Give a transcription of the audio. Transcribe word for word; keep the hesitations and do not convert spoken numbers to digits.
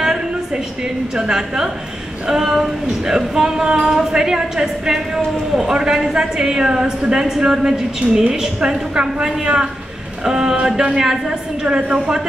Dar nu se știe niciodată. Vom oferi acest premiu organizației studenților mediciniști pentru campania Donează, sângele tău poate.